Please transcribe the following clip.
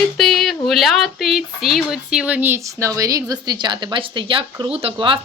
Гуляти цілу-цілу ніч. Новий рік зустрічати. Бачите, як круто, класно.